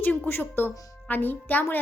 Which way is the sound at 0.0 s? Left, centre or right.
Left.